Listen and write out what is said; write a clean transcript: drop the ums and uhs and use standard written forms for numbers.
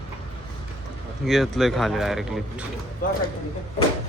घेतलंय खाली direct lift.